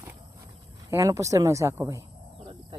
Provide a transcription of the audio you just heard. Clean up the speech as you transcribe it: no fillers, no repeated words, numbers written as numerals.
Kaya ano posto magsako bay? Para di tayo.